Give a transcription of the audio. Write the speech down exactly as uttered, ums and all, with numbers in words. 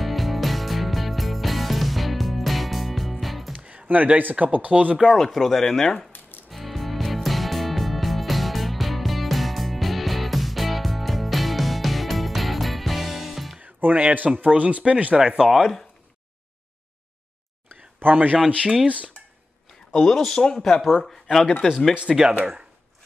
I'm gonna dice a couple cloves of garlic, throw that in there. We're gonna add some frozen spinach that I thawed, Parmesan cheese, a little salt and pepper, and I'll get this mixed together.